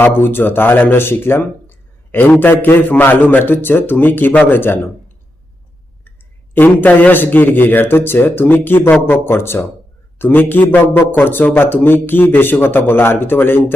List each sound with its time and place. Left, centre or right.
0.0 s a man's voice: left
6.1 s a man's voice: left